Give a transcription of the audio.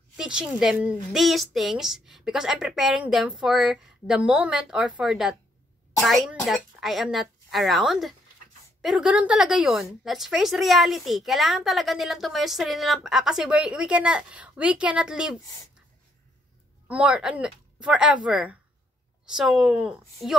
Teaching them these things because I'm preparing them for the moment or for that time that I am not around. Pero ganun talaga yon. Let's face reality. Kailangan talaga nilang tumayo sa sarili nilang kasi we cannot live more forever. So, yun.